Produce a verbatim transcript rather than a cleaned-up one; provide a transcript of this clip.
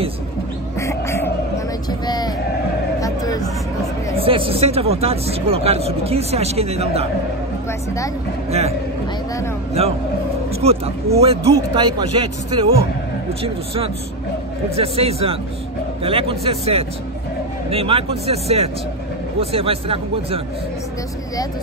Quinze? Quando eu tiver quatorze, se Deus quiser. Você se sente à vontade se te colocar no sub quinze? Você acha que ainda não dá? Com essa idade? É. Ainda não. Não? Escuta, o Edu que tá aí com a gente, estreou no time do Santos com dezesseis anos. Pelé com dezessete. Neymar com dezessete. Você vai estrear com quantos anos? Se Deus quiser, tô